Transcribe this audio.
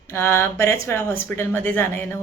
बऱ्याच वेळा हॉस्पिटलमध्ये जाणं येणं.